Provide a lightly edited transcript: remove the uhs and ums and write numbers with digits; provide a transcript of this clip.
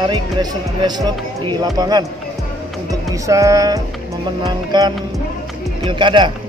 Menarik grassroots di lapangan untuk bisa memenangkan pilkada.